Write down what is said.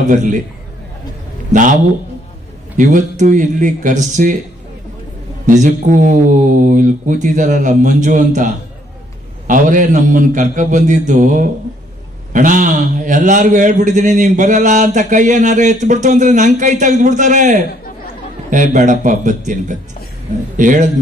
ಬರಲಿ. ನಾವು ಇವತ್ತು ಇಲ್ಲಿ ಕರೆಸಿ, ನಿಜಕ್ಕೂ ಇಲ್ಲಿ ಕೂತಿದಾರಲ್ಲ ಮಂಜು ಅಂತ, ಅವರೇ ನಮ್ಮನ್ನು ಕರ್ಕ ಬಂದಿದ್ದು. ಅಣ್ಣ ಎಲ್ಲಾರ್ಗು ಹೇಳ್ಬಿಟ್ಟಿದ್ದೀನಿ, ನೀನ್ ಬರಲ್ಲ ಅಂತ ಕೈ ಏನಾರು ಎತ್ಬಿಡ್ತು ಅಂದ್ರೆ ನಂಗೆ ಕೈ ತೆಗೆದ್ಬಿಡ್ತಾರೆ. ಏ ಬೇಡಪ್ಪ, ಬತ್ತೀನಿ ಬತ್ತೀನಿ ಹೇಳದ್.